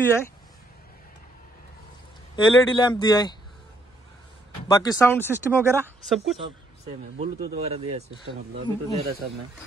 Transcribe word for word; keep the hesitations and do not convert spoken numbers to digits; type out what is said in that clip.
दिया है, L E D lamp दिया है. बाकी साउंड सिस्टम वगैरह सब कुछ? सब सेम है. ब्लूटूथ वगैरह दिया है सिस्टम, मतलब अभी तो दे रहा है सब में.